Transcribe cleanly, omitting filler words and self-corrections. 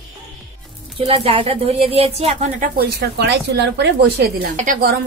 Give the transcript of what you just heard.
চুলার জালটা ধরিয়ে দিয়েছি। এখন এটা পরিষ্কার কড়াই চুলার উপরে বসিয়ে দিলাম। এটা গরম।